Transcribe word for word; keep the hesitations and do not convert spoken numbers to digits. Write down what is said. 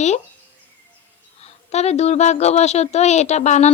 তবে দুর্ভাগ্যবশত এটা বানানো।